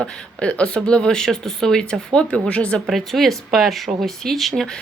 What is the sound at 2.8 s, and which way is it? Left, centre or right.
Speech, centre.